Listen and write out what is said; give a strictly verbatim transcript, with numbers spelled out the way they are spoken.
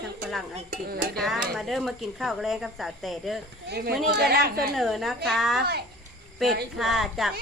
ทั้งฝรั่งอังกฤษนะคะ มาเด้อมากินข้าวแรงกับสาวแต่เด้อมื้อนี้ก็นำเสนอนะคะ เป็ดค่ะจาก